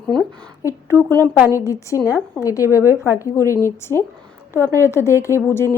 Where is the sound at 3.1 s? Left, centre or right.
Centre.